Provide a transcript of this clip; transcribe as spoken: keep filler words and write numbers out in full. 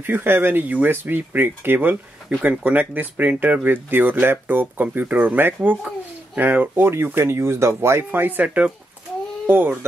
If you have any U S B cable, you can connect this printer with your laptop, computer or MacBook, uh, or you can use the Wi-Fi setup or the